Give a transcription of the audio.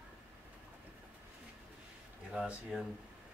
Irasi en